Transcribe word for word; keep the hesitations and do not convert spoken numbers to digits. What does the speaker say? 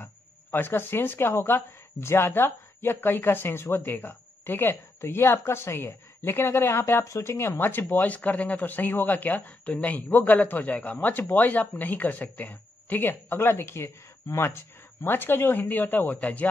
और इसका सेंस क्या होगा, ज्यादा या कई का सेंस वो देगा, ठीक है। तो ये आपका सही है। लेकिन अगर यहाँ पे आप सोचेंगे मच बॉयज कर देंगे तो सही होगा क्या, तो नहीं, वो गलत हो जाएगा। मच बॉयज आप नहीं कर सकते हैं, ठीक है। अगला देखिए मच, मच का जो हिंदी होता है वो होता है।